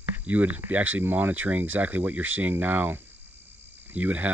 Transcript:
You would be actually monitoring exactly what you're seeing now. You would have